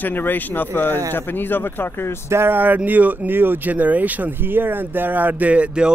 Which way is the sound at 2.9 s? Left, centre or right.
Right.